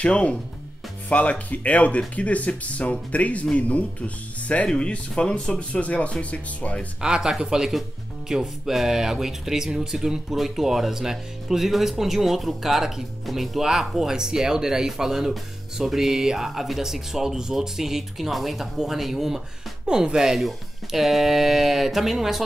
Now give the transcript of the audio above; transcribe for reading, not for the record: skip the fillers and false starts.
Chão fala que, Helder, que decepção, 3 minutos? Sério isso? Falando sobre suas relações sexuais. Ah, tá, que eu falei que eu aguento 3 minutos e durmo por 8 horas, né? Inclusive eu respondi um outro cara que comentou: ah, porra, esse Helder aí falando sobre a vida sexual dos outros, tem jeito que não aguenta porra nenhuma. Bom, velho, também não é só